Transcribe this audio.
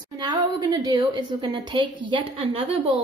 Now what we're going to do is we're going to take yet another bowl.